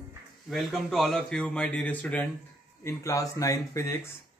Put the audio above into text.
Welcome to all of you, my dear student, in class 9th physics.